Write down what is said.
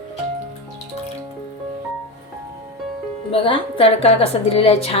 बघा तडका कसा दिलेला आहे छान.